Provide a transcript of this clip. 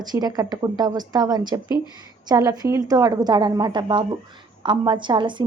చీర కట్టుకుంటా వస్తావని చెప్పి చాలా ఫీల్తో అడుగుతాడనమాట బాబు. అమ్మ చాలా.